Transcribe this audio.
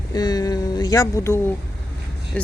Я буду.